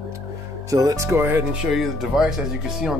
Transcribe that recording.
So let's go ahead and show you the device. As you can see on